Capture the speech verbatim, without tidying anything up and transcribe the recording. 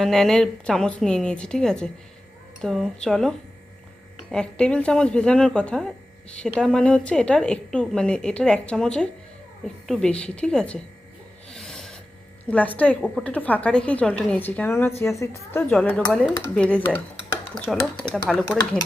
ন্যানের চামচ নিয়ে নিয়েছি, ঠিক আছে। তো চলো, এক টেবিল চামচ ভেজানোর কথা, সেটা মানে হচ্ছে এটার একটু, মানে এটার এক চামচের একটু বেশি, ঠিক আছে। গ্লাসটা উপরটা একটু ফাঁকা রেখেই জলটা নিয়েছি, কেননা চিয়া সিডস তো জলে ডোবালে বেড়ে যায়। তো চলো এটা ভালো করে ঘেঁটে।